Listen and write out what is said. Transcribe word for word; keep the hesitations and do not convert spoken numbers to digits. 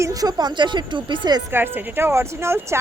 তিনশো পঞ্চাশের টু পিসের স্কার্ট সেট, এটা অরিজিনাল।